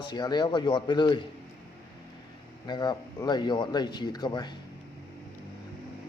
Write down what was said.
เสียแล้วก็หยอดไปเลย นะครับไล่หยอดไล่ฉีดเข้าไป